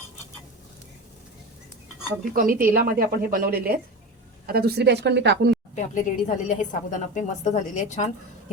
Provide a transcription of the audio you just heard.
अगदी कमी तेलामध्ये आपण हे बनवलेले आहेत. आता दुसरी बॅच पण मी टाकून. आप्पे आपले रेडी झालेले आहेत. साबुदाणा आप्पे मस्त झालेले आहेत, छान.